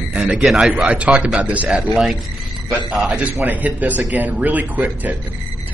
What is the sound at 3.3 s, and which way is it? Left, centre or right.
Speech, right.